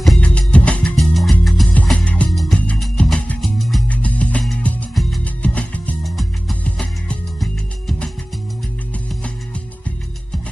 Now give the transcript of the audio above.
(no speech)